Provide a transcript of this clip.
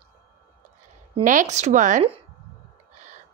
Next one.